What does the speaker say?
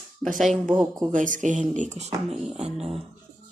Basa yung buhok ko, guys, kaya hindi ko siya mai ano.